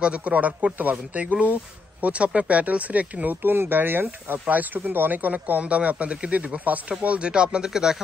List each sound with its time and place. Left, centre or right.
0.0 s speech: right
1.2 s speech: right
3.4 s speech: right
5.6 s speech: right
7.7 s speech: centre